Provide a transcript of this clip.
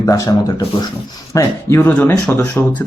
আসার মতো একটা প্রশ্ন। হ্যাঁ, ইউরোজোনের সদস্য হচ্ছে